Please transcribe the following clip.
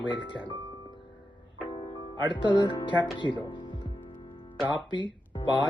Americano. അടുത്തത് കാപ്ചിനോ. കാപ്പി, പാൽ.